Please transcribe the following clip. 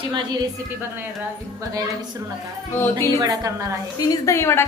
माझी रेसिपी बघायला विसरू नका. हो, दही वडा करणार आहे. तिनेच दहीवडा.